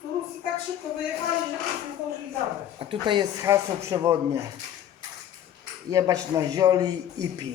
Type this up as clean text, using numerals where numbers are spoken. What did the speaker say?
Rusy tak szybko wyjechali, że nic nie zdążyli zabrać. A tutaj jest hasło przewodnie. Jebać na zioli i.